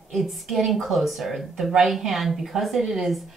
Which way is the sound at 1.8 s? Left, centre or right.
Centre.